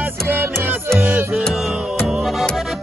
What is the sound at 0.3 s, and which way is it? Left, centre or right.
Music, right.